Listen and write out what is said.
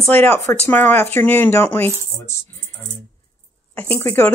Laid out for tomorrow afternoon, don't we? I think we go to